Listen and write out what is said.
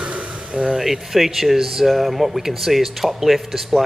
It features what we can see is top left display.